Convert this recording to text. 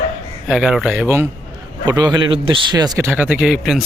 11টায়। এবং পটুয়াখালীর উদ্দেশ্যে আজকে ঢাকা থেকে প্লেন।